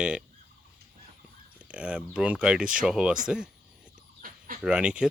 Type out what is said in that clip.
Bronchitis সহ আছে, রানীক্ষেত।